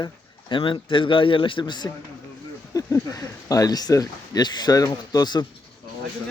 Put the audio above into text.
Hemen tezgahı yerleştirmişsin. Hayırlı işler. Geçmiş bayramı kutlu olsun.